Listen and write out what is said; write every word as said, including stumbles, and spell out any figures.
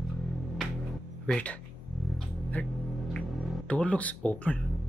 Wait, that door looks open.